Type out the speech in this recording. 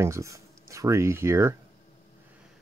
Rings of 3 here.